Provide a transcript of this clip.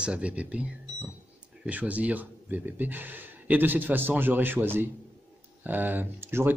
Ça VPP. Je vais choisir VPP. Et de cette façon, j'aurais